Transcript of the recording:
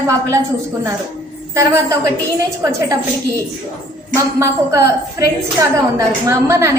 పాపలా చూసుకున్నారు. తర్వాత ఒక టీనేజ్కి వచ్చేటప్పటికి మాకు ఒక ఫ్రెండ్స్ లాగా ఉన్నారు. మా అమ్మ నాన్న.